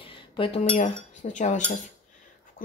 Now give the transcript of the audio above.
Поэтому я сначала сейчас.